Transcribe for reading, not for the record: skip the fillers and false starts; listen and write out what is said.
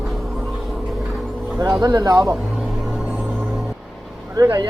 അതല്ല ലാഭം.